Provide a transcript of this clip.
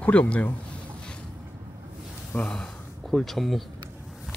콜이 없네요. 와, 콜 전무.